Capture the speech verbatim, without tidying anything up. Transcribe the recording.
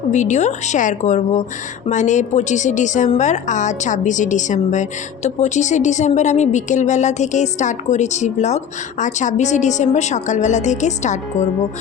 Video share করব, মানে পঁচিশে ডিসেম্বর আর ছাব্বিশে ডিসেম্বর। তো পঁচিশে ডিসেম্বর আমি বিকেলবেলা থেকেই স্টার্ট করেছি ব্লগ, আর ছাব্বিশে ডিসেম্বর সকালবেলা থেকে স্টার্ট করব।